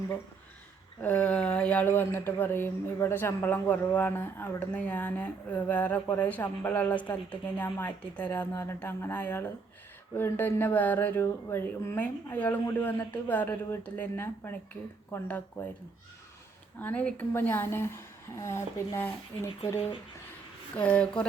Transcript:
അയാൾ വന്നിട്ട് പറയും, ഇവിടെ ശമ്പളം കുറവാണ്, അവിടുന്ന് ഞാൻ വേറെ കുറേ ശമ്പളമുള്ള സ്ഥലത്തേക്ക് ഞാൻ മാറ്റിത്തരാമെന്ന് പറഞ്ഞിട്ട് അങ്ങനെ അയാൾ വീണ്ടും എന്നെ വേറൊരു വഴി, ഉമ്മയും അയാളും കൂടി വന്നിട്ട് വേറൊരു വീട്ടിൽ എന്നെ പണിക്ക് കൊണ്ടാക്കുമായിരുന്നു. അങ്ങനെ ഇരിക്കുമ്പോൾ ഞാൻ പിന്നെ എനിക്കൊരു കുറേ.